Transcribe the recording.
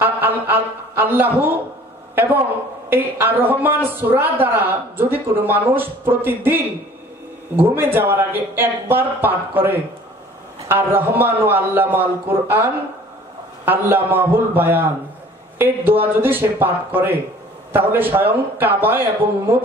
আল্লাহু এবং এই আর রহমান সূরা দ্বারা যদি কোনো মানুষ প্রতিদিন ঘুমে যাওয়ার আগে একবার পাঠ করে, আর রহমান ও আল্লামাল কুরআন আল্লামাহুল বায়ান, এই দোয়া যদি সে পাঠ করে, তাহলে স্বয়ং কাবা এবং।